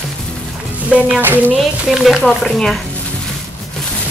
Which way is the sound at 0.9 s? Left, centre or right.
Centre.